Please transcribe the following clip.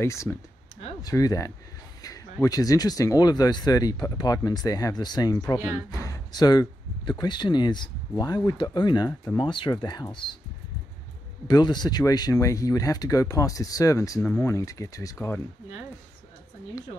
Basement through that, which is interesting. All of those 30 apartments, they have the same problem. Yeah. So the question is, why would the owner, the master of the house, build a situation where he would have to go past his servants in the morning to get to his garden? No, that's unusual.